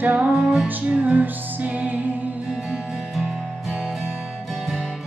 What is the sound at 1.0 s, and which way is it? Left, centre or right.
Music, right.